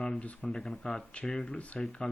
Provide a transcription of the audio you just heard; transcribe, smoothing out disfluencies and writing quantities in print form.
చూసుకుంటే కనుక child psychology.